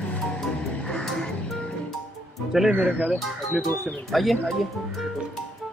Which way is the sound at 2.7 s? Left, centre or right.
Right.